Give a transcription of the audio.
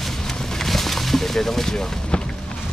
白白拢咧烧。